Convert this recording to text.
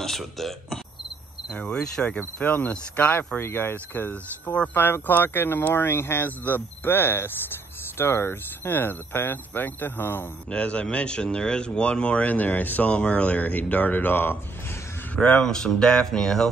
Mess with that. I wish I could film the sky for you guys, because 4 or 5 o'clock in the morning has the best stars. Yeah, the path back to home. And as I mentioned, there is one more in there. I saw him earlier. He darted off. Grab him some Daphnia.